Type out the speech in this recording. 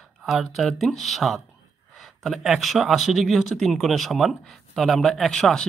আর 4 3 7। তাহলে 180 ডিগ্রি হচ্ছে তিন কোণের সমান। তাহলে আমরা 180।